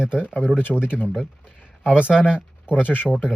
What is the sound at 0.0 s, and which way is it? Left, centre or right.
Speech, right.